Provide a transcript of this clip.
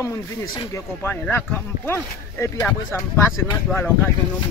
Moun vini, si m gen konpayi la, kan m pran, epi apre sa m pase nan dlo a la, ou ka jwenn yon.